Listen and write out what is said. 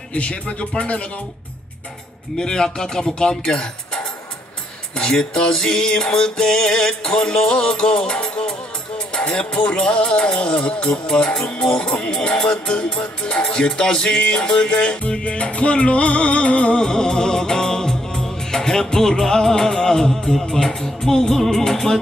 ये शेर मैं जो पढ़ने लगा हूं, मेरे आका का मुकाम क्या है। ये ताजीम देखो लोगो है बुराक पर मोहम्मद, ये ताजीम देखो लोगो है बुराक पर मोहम्मद।